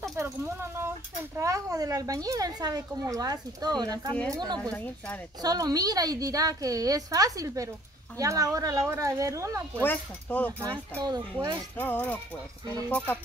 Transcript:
Pero como uno no, el trabajo del albañil, él sabe cómo lo hace y todo. Sí, en cambio uno pues sabe todo. Solo mira y dirá que es fácil, pero ya a la hora de ver uno, pues cuesta, todo cuesta. Todo cuesta. Todo cuesta. Sí. Pero poco a